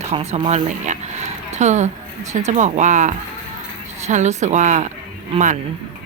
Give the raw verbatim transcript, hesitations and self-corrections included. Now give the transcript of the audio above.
ท้องแซลมอนอะไรเงี้ย เธอ ฉันจะบอกว่า ฉันรู้สึกว่ามัน